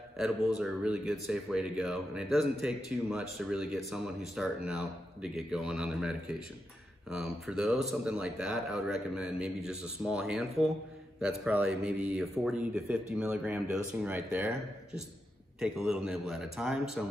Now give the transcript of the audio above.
Edibles are a really good, safe way to go, and it doesn't take too much to really get someone who's starting out to get going on their medication. For those, something like that, I would recommend maybe just a small handful. That's probably maybe a 40 to 50 milligram dosing right there. Just take a little nibble at a time.